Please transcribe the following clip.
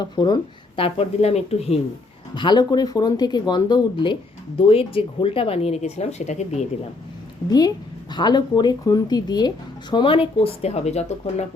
ফোড়ন, তারপর দিলাম একটু হিং। ভালো করে ফোড়ন থেকে গন্ধ উঠলে দইয়ের যে ঘোলটা বানিয়ে রেখেছিলাম সেটাকে দিয়ে দিলাম। দিয়ে ভালো করে খুন্তি দিয়ে সমানে কষতে হবে যতক্ষণ না।